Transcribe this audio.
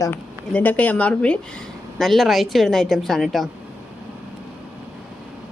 ഇതിന്റെയൊക്കെ MRP നല്ല rate വരുന്ന ഐറ്റംസാണ് കേട്ടോ.